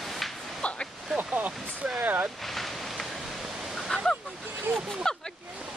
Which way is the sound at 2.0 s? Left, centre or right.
Right.